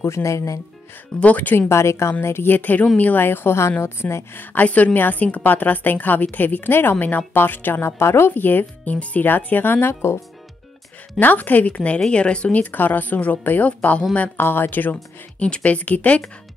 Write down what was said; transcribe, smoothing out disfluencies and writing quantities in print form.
կուրներն են։ Ողջույն բարեկամներ, եթերում Միլայի խոհանոցն է։ Այսօր միասին կպատրաստենք հավի թևիկներ ամենապարզ ճանապարհով և իմ սիրած եղանակով։ Նախ թևիկները 30-ից 40 րոպեով պահում եմ աղաջրում։ Ինչպես գիտեք,